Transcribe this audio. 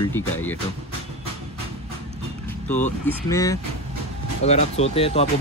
का है ये तो इसमें अगर आप सोते हैं तो आपको।